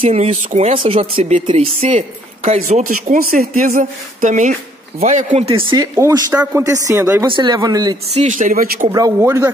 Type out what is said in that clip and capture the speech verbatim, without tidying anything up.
Isso com essa J C B três C, com as outras com certeza também vai acontecer ou está acontecendo. Aí você leva no eletricista, ele vai te cobrar o olho da